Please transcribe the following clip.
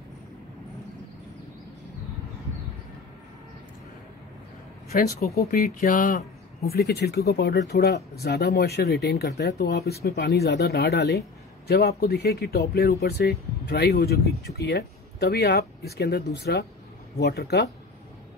Friends, cocopeat या मूंगफली के छिलके का पाउडर थोड़ा ज़्यादा मॉइस्चर रिटेन करता है, तो आप इसमें पानी ज़्यादा ना डालें। जब आपको दिखे कि टॉप लेयर ऊपर से ड्राई हो चुकी है, तभी आप इसके अंदर दूसरा वाटर का